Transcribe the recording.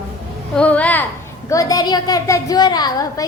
ઓવા ગોદરીઓ કરતા જોર આવે.